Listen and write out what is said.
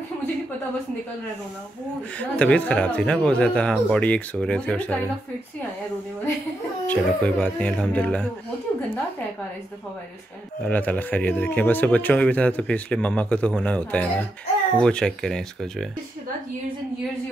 मुझे नहीं पता, बस निकल रहा है रोना। वो इतना तबीयत ख़राब थी ना बहुत ज़्यादा, हाँ, बॉडी एक्स हो रहे थे और सारे। फिट्स ही आए हैं रोने वाले। चलो कोई बात नहीं, अल्हम्दुलिल्लाह। बहुत ही गंदा अटैक आ रहा है इस दफ़ा वायरस का। अल्लाह ताला खैरियत रखे। बस बच्चों के भी था तो फिर इसलिए मम्मा को तो होना होता है ना, वो चेक करें इसको जो है। Years and years.